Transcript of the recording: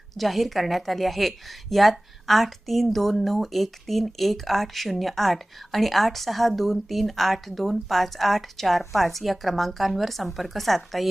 जाहीर करण्यात आली आहे. यात 8329131808 आणि 8623825845 या क्रमांकांवर संपर्क साधता येईल.